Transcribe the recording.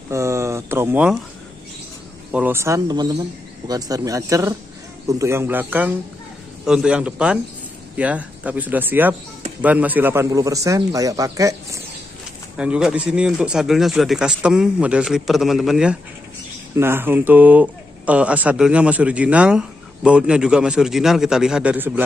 Tromol polosan teman-teman, bukan Starmie Archer. Untuk yang belakang, untuk yang depan ya, tapi sudah siap. Ban masih 80%, layak pakai. Dan juga di sini untuk sadelnya sudah di custom model slipper teman-teman ya. Nah, untuk sadelnya masih original, bautnya juga masih original. Kita lihat dari sebelah.